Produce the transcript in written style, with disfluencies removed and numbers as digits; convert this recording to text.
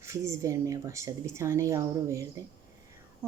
Filiz vermeye başladı. Bir tane yavru verdi.